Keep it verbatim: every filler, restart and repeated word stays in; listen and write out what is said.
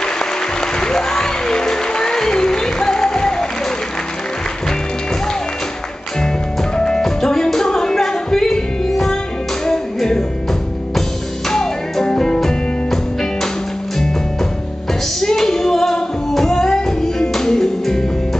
Baby, baby, don't you know I'd rather be blind, girl? See you walk away.